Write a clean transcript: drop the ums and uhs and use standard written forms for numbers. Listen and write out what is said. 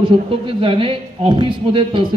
शकतो की ज्याने ऑफिसमध्ये तहसील.